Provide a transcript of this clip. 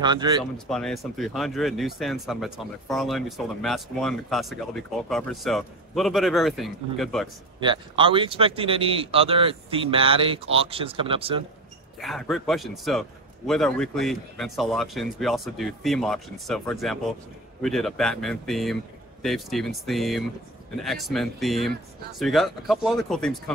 Someone just bought an ASM 300, newsstand signed by Tom McFarlane. We sold a Mask 1, the classic LB Cole cover. So a little bit of everything. Good books. Yeah. Are we expecting any other thematic auctions coming up soon? Yeah, great question. So with our weekly event style auctions, we also do theme auctions. So for example, we did a Batman theme, Dave Stevens theme, an X-Men theme. So we got a couple other cool themes coming.